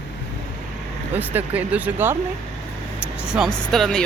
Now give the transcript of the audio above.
Ось такий дуже гарний. Зараз вам зі сторони.